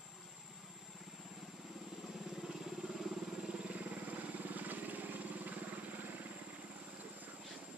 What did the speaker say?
(no speech)